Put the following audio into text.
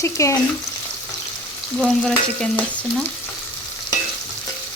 Chicken, గోంగూర chicken చేస్తున్నా.